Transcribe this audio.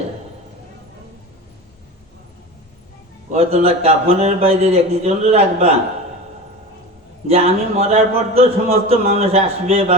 কয় তোমরা কাফনের বাইরে একজন রাখবা যে আমি মরার পর তো সমস্ত মানুষ আসবে।